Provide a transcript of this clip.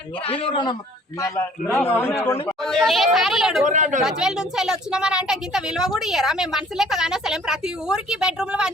మీరు రండమ్మా. ఏ సారి ఇయ్యడు. గజ్వేల్ నుంచి వెళ్ళి వచ్చినామని అంటే ఇంత విలువ కూడా ఇయ్యరా? మేము మనుషులే కదా అసలు. ప్రతి ఊరికి బెడ్రూమ్లు.